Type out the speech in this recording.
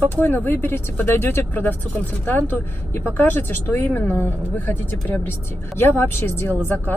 Спокойно выберете, подойдете к продавцу-консультанту и покажете, что именно вы хотите приобрести. Я вообще сделала заказ.